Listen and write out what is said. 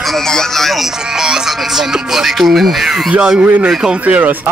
Ooh, young winner, come fear us.